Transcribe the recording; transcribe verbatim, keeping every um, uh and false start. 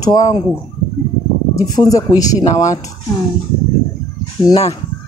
Wangu, jifunze kuishi na watu Mm. na.